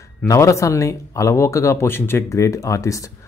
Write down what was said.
నవరసాల్ని అలవోకగా పోషించే great artist.